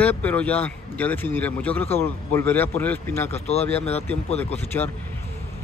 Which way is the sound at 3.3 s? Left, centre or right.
Left.